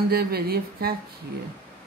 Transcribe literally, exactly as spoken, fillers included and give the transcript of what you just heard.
Deveria ficar aqui.